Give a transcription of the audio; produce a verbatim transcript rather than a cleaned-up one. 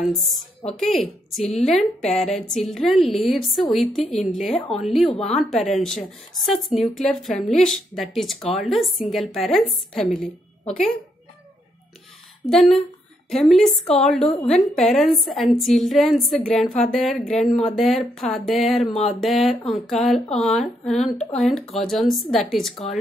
Okay, children parent children lives with inlay only one parent. Such nuclear families, that is called single parents family. Okay, then families called when parents and children's grandfather, grandmother, father, mother, uncle, aunt and cousins, that is called.